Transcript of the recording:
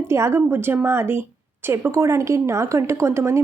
త్యాగం బుజ్జమ్మ అది. చెప్పుకోవడానికి నాకంటూ కొంతమంది.